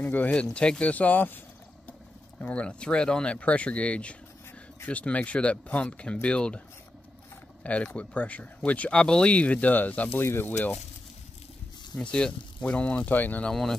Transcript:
I'm going to go ahead and take this off, and we're going to thread on that pressure gauge just to make sure that pump can build adequate pressure, which I believe it does. I believe it will. Let me see it. We don't want to tighten it. I want